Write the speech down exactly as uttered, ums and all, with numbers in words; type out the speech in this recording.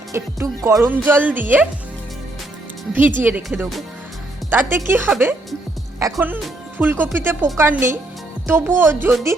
একটু গরম জল দিয়ে ভিজিয়ে রেখে দেবো। তাতে কি হবে, এখন ফুলকপিতে পোকা নেই, তবুও যদি।